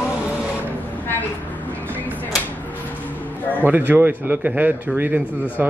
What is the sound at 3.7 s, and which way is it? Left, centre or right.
A man's voice, right.